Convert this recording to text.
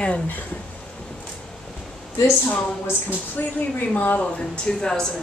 And this home was completely remodeled in 2000.